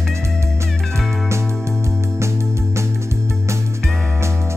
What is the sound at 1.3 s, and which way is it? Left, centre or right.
Music, right.